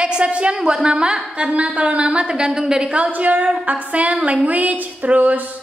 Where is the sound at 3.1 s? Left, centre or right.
Right.